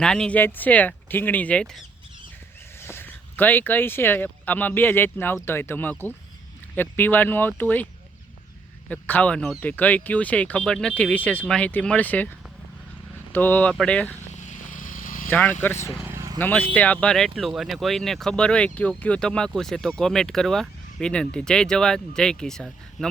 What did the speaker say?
નાની જાત છે, ઠીંગણી જાત. કઈ કઈ છે? આમાં બે જાતના આવતા હોય તમાકુ. એક પીવાનું આવતું હોય, એક ખાવાનું આવતું હોય. કઈ કયું છે એ ખબર નથી. વિશેષ માહિતી મળશે તો આપણે જાણ કરશું. નમસ્તે, આભાર એટલું. અને કોઈને ખબર હોય કયું કયું તમાકુ છે તો કોમેન્ટ કરવા વિનંતી. જય જવાન, જય કિસાન.